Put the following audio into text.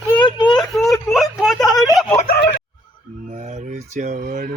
ભૂત ભૂત ભૂત ભૂત ભૂત આવ્યું, ભૂત આવ્યું. મારું ચવણ.